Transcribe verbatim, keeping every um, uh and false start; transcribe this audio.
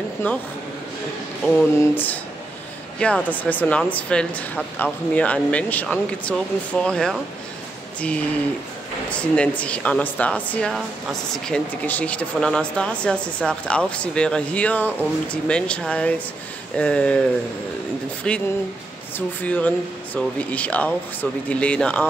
Noch. Und ja, das Resonanzfeld hat auch mir ein Mensch angezogen vorher, die, sie nennt sich Anastasia, also sie kennt die Geschichte von Anastasia, sie sagt auch, sie wäre hier, um die Menschheit äh, in den Frieden zu führen, so wie ich auch, so wie die Lena auch.